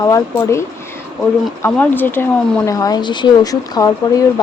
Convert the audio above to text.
খাওয়ার পরেই ওর, আমার যেটা মনে হয় যে সেই ওষুধ খাওয়ার পরেই ওর।